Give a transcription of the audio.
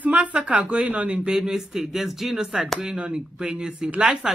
Massacre going on in Benue State. There's genocide going on in Benue State. Lives are